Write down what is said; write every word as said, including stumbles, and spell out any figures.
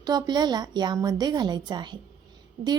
तो आपल्याला यामध्ये घालायचा आहे. दीड.